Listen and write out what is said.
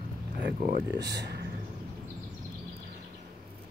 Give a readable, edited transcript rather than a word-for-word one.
Very gorgeous.